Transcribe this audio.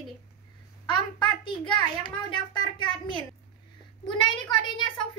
Ini 43 yang mau daftar ke admin. Bunda ini kodenya Sophie.